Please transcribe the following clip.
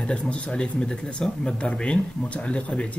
المنصوص عليه في المادة 3 المادة 40 متعلقة.